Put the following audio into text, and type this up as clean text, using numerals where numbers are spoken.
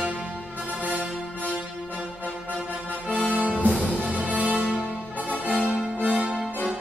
(no speech)